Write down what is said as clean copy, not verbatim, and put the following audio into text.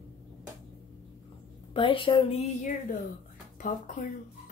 Bye, Shelly. Here the popcorn.